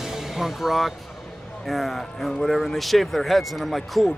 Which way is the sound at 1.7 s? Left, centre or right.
Centre.